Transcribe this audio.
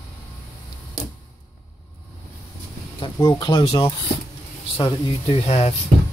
That will close off so that you do have